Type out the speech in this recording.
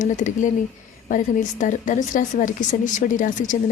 తిరుగులేని వారిగా నిలుస్తారు. ధనుసు రాశి వారికి శనీశ్వరుడి రాశికి చెందిన.